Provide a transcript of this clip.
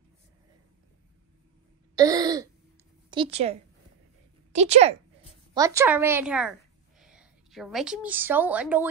Teacher. Teacher, what's Charmander? You're making me so annoyed.